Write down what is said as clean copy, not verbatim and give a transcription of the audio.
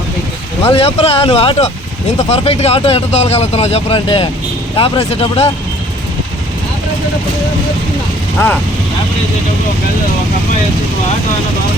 మళ్ళీ చెప్పరా, నువ్వు ఆటో ఇంత పర్ఫెక్ట్గా ఆటో ఎట్ట తోలగలుగుతున్నావు చెప్పరా అంటే పేపర్ వేసేటప్పుడా? పేపర్ వేసేటప్పుడు ఒక అబ్బాయి వచ్చి నువ్వు ఆటో అయినా.